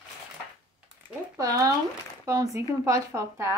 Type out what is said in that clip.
O pão, pãozinho que não pode faltar.